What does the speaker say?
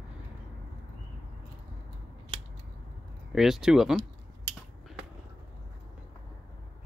There is two of them.